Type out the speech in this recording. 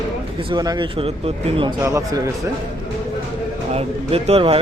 কিছুক্ষণ আগে শরীয়তপুর 3 লঞ্চে আলাপ ছেড়ে গেছে। আর বেতোয়ার ভাই।